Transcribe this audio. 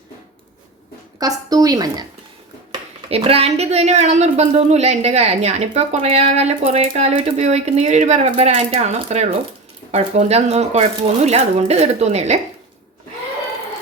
കസ്തൂരി മഞ്ഞൾ. ഈ ബ്രാൻഡ് ഇത് തന്നെ വേണം നിർബന്ധമൊന്നുമില്ല. ഞാനിപ്പോൾ കുറേ കാലമായിട്ട് ഉപയോഗിക്കുന്ന ഈ ഒരു ബ്രാൻഡാണ്, അത്രയേ ഉള്ളൂ. കുഴപ്പമൊന്നുമില്ല, അതുകൊണ്ട് എടുത്തു എന്നേ.